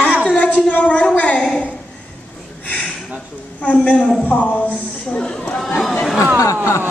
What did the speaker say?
I have to let you know right away, I'm menopause.